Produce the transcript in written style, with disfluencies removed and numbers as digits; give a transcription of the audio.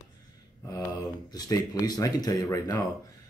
The state police, and I can tell you right now,